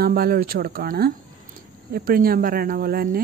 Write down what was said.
പാൽ ഒഴിച്ചു കൊടുക്കുകയാണ്. എപ്പോഴും ഞാൻ പറയണ പോലെ തന്നെ.